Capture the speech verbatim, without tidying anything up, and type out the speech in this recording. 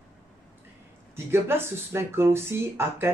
tiga belas susunan kerusi akan